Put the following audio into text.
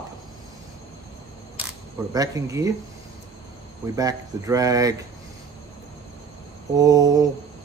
Put it back in gear. We back the drag all